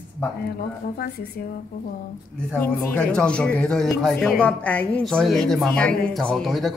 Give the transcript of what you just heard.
攞翻少少嗰個。你睇我腦筋裝咗幾多啲規矩，用個胭脂，所以你哋慢慢就學到呢啲。